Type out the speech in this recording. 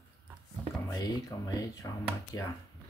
Calma aí, calma aí, deixa eu arrumar aqui a.